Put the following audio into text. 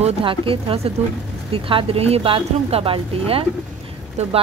धा के थोड़ा सा धूप दिखा दे रही हूँ। ये बाथरूम का बाल्टी है, तो।